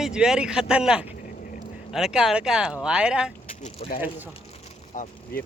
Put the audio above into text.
Is very ખતરનાક. હડકા હડકા વાયરા. આ.